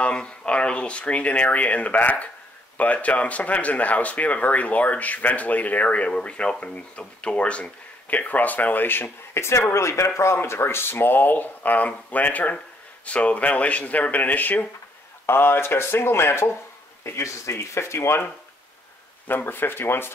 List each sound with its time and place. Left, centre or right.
0.0 s speech: centre; by 16.4 s left
17.0 s speech: left
19.2 s speech: left